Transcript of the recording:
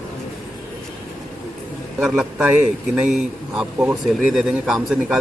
अगर लगता है कि नहीं, आपको अगर सैलरी दे देंगे, काम से निकाल।